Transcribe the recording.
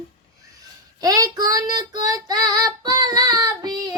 এখন কোথা পালাবি?